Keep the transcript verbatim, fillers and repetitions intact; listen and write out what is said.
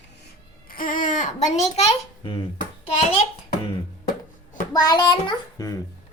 ಬನ್ನಿಕಾಯಿ, ಹ್ಞೂ ಕ್ಯಾರೆಟ್, ಹ್ಞೂ ಬಾಳೆಹಣ್ಣು. ಹ್ಞೂ.